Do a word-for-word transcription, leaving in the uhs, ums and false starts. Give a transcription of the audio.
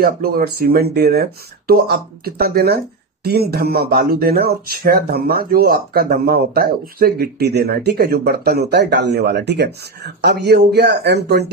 आप लोग अगर सीमेंट दे रहे हैं तो आप कितना देना है, तीन धम्मा बालू देना है और छह धम्मा जो आपका धम्मा होता है उससे गिट्टी देना है, ठीक है, जो बर्तन होता है डालने वाला, ठीक है। अब ये हो गया एम ट्वेंटी।